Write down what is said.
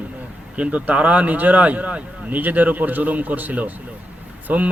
কিন্তু তারা নিজেরাই নিজেদের উপর জুলুম করছিল।